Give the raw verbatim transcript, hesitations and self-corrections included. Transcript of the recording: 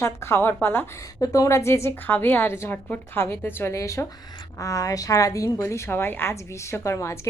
খাওয়ার পালা। তো তোমরা যে যে খাবে আর ঝটপট খাবে তো চলে এসো। আর সারাদিন বলি সবাই আজ বিশ্বকর্মা, আজকে।